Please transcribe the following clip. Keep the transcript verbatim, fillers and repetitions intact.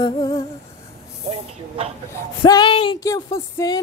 Thank you, Lord. Thank you for sending.